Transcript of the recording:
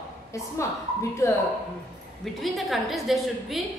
Yes, ma. Between the countries there should be.